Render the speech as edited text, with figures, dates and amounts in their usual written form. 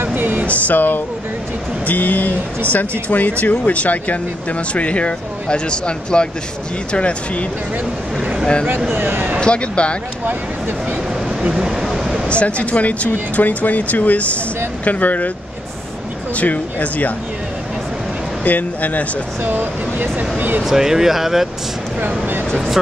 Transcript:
So the SMPTE 22, which I can demonstrate here, I just unplug the Ethernet feed and plug it back. SMPTE 22 2022 is converted to SDI in an SFP. So in the SFP, so here you have it.